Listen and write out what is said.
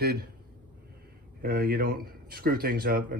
You don't screw things up.